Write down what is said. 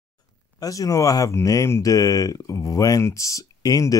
As you know, I have named the vents in the